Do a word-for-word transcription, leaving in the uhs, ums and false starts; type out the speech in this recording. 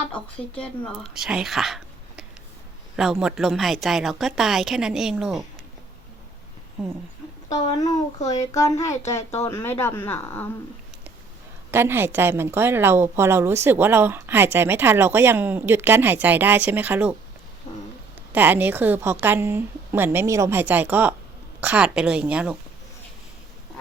ดออกซิเจนเหรอ ใช่ค่ะ เราหมดลมหายใจเราก็ตายแค่นั้นเองลูก อืม ตอนหนูเคยกั้นหายใจตอนไม่ดำน้ การหายใจมันก็เราพอเรารู้สึกว่าเราหายใจไม่ทันเราก็ยังหยุดการหายใจได้ใช่ไหมคะลูก แต่อันนี้คือพอกั้นเหมือนไม่มีลมหายใจก็ขาดไปเลยอย่างเงี้ยลูก